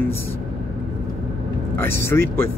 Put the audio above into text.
I sleep with